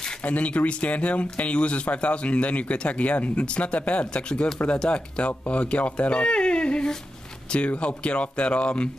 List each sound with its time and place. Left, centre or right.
0.2 s speech: left